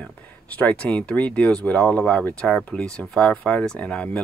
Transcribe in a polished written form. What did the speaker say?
Strike Team 3 deals with all of our retired police and firefighters and our military.